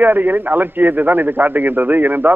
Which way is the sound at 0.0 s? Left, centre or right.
Right.